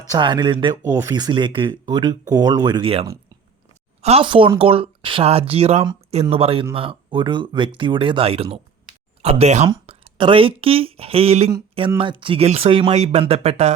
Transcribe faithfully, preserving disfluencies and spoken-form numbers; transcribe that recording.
ചാനലിന്റെ ഓഫീസിലേക്ക് ഒരു കോൾ വരികയാണ്. ആ ഫോൺ കോൾ ഷാജിറാം എന്ന് പറയുന്ന ഒരു വ്യക്തിയുടേതായിരുന്നു. അദ്ദേഹം റേക്കി ഹീലിംഗ് എന്ന ചികിത്സയുമായി ബന്ധപ്പെട്ട.